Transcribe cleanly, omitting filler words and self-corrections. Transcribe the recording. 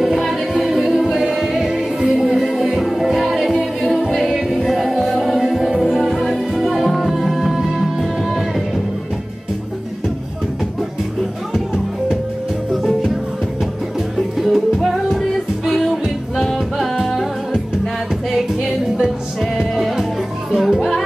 Gotta give it away, give it away. Gotta give it away because love is so hard to find. The world is filled with lovers not taking the chance. So why?